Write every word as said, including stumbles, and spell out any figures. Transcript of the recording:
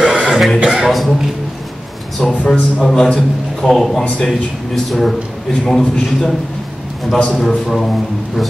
Also made this possible. So first, I would like to call on stage Mister Edmundo Fujita, ambassador from Brazil.